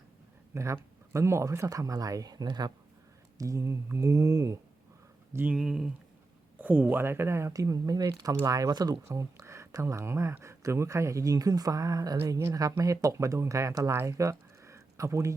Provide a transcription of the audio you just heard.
นะครับ มันเหมาะที่จะทำอะไรนะครับ ยิงงู ยิง ขู่อะไรก็ได้ครับที่มันไม่ได้ทำลายวัสดุ ทางหลังมากหรือว่าใครอยากจะยิงขึ้นฟ้าอะไรอย่างเงี้ยนะครับ ไม่ให้ตกมาโดนใครอันตรายก็ เอาพวกนี้